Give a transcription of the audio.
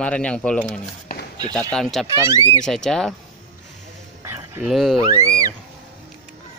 Kemarin yang bolong ini kita tancapkan begini saja. Loh.